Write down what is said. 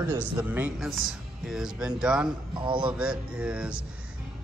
Is the maintenance has been done. All of it is.